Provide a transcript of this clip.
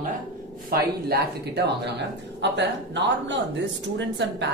5 lakh கிட்ட வாங்குறாங்க. அப்ப நார்மலா வந்து ஸ்டூடெண்ட்ஸ் அண்ட்